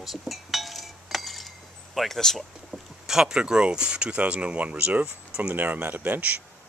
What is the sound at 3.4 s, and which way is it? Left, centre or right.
Speech, right.